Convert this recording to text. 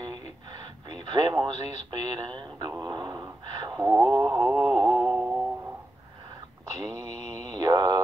Vivemos esperando o dia.